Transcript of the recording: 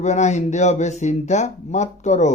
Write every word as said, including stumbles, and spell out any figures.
না হিন্দি হবে চিন্তা মত করো।